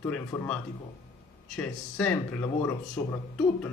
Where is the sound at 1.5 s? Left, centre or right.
Centre.